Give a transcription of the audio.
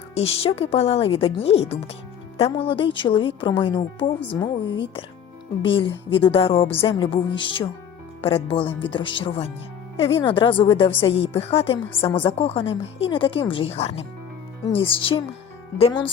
І щоки палали від однієї думки. Та молодий чоловік промайнув повз, мов вітер. Біль від удару об землю був ніщо перед болем від розчарування. Він одразу видався їй пихатим, самозакоханим і не таким вже й гарним. Ні з чим.